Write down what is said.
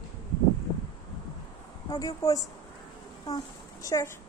Now give pose. Share.